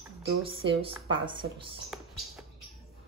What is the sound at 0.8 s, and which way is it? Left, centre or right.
Speech, centre.